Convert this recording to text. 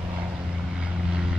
(no speech)